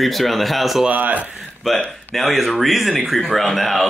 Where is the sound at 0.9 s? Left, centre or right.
Right.